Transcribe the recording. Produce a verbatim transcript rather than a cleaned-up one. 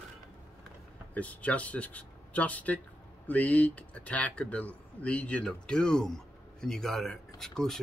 It's Justice, Justice League Attack of the Legion of Doom. And you got an exclusive.